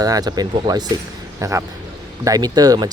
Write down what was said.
น่าจะเป็นพวก 110 นะครับ diameter มัน